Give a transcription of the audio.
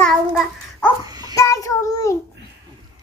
खाऊंगा। ओ।